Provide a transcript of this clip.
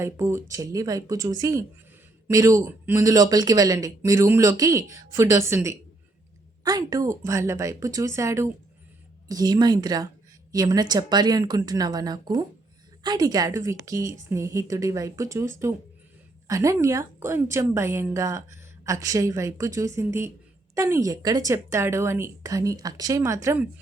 వైపు చెల్లి వైపు చూసి, మీరు ముందు లోపలికి వెళ్ళండి, మీ రూమ్లోకి ఫుడ్ వస్తుంది అంటూ వాళ్ళ వైపు చూశాడు. ఏమైందిరా, ఏమైనా చెప్పాలి అనుకుంటున్నావా నాకు? అడిగాడు విక్కీ స్నేహితుడి వైపు చూస్తూ. అనన్య కొంచెం భయంగా అక్షయ్ వైపు చూసింది, తను ఎక్కడ చెప్తాడో అని. కానీ అక్షయ్ మాత్రం.